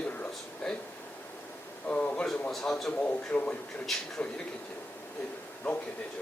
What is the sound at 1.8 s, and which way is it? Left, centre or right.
Speech, left.